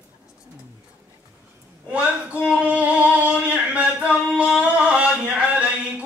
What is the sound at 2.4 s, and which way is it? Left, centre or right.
Male singing, centre.